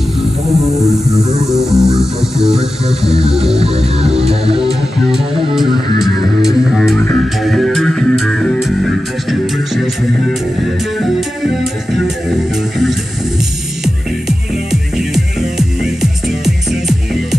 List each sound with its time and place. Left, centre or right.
0.5 s music: centre
3.5 s music: right
6.0 s music: centre
11.0 s music: centre
14.7 s music: centre